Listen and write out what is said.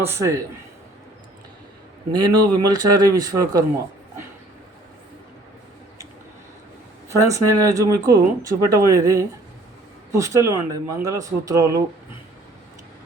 నమస్తే, నేను విమల్చారి విశ్వకర్మ. ఫ్రెండ్స్, నేను ఈరోజు మీకు చూపెట్టబోయేది పుస్తలు అండి, మంగళసూత్రాలు.